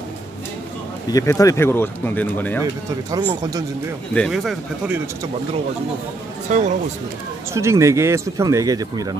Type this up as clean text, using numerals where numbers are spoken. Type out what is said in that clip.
이게 배터리 팩으로 작동되는 거네요? 네, 배터리. 다른 건 건전지인데요. 네. 그 회사에서 배터리를 직접 만들어가지고 사용을 하고 있습니다. 수직 4개, 수평 4개 제품이라는.